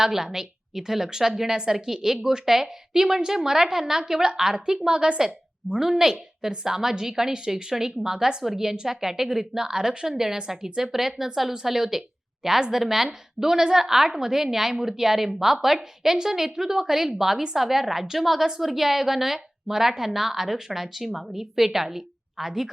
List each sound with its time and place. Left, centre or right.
0.0 s a woman's voice: centre